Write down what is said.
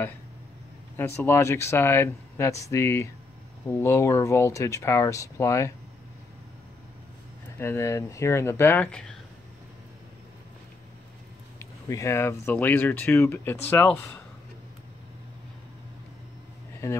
That's the logic side. That's the lower voltage power supply. And then here in the back, we have the laser tube itself. And then